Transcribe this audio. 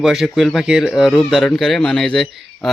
বয়সে কোয়েল পাখির রূপ ধারণ করে, মানে এই যে।